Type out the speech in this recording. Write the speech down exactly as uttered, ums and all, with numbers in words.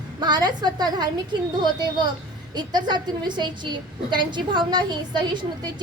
महाराज स्वतः धार्मिक हिंदू होते व इतर जातींविषयीची त्यांची भावना ही सहिष्णुतेची.